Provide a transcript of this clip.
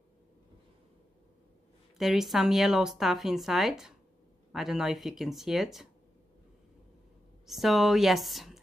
There is some yellow stuff inside. I don't know if you can see it. So yes.